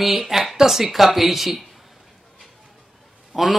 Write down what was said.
একটা শিক্ষা পেয়েছি, অন্য।